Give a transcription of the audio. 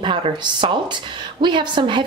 Powder, salt. We have some heavy